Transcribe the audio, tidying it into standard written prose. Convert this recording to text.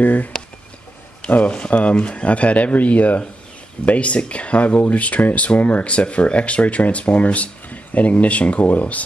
Oh, I've had every basic high voltage transformer except for X-ray transformers and ignition coils.